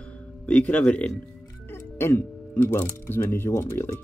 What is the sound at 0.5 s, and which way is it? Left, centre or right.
Speech, left.